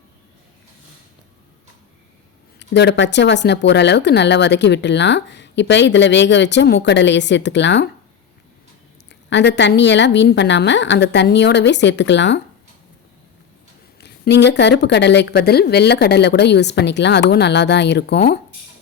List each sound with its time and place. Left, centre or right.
2.6 s speech: left
9.3 s speech: left
14.0 s speech: left